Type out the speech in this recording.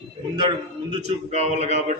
ముందు చూపు కావాలి కాబట్టి.